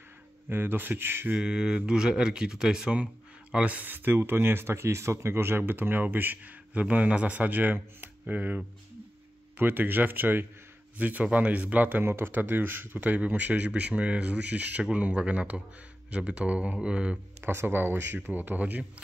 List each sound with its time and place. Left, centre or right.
0.5 s speech: right
1.4 s speech: centre
17.4 s speech: right